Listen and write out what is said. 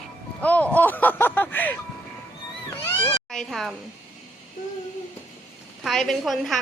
โอ้โอ้ ใครทำ ใครเป็นคนทำ?